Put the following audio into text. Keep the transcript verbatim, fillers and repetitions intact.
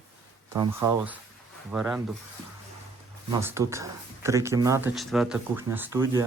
Таунхаус в оренду. У нас тут три кімнати, четверта кухня, студія.